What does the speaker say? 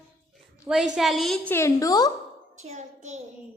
वैशाली चेंडू खेळते.